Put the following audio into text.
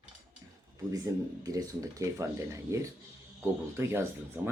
Bu bizim Giresun'da Keyfan denen yer. Google'da yazdığın zaman.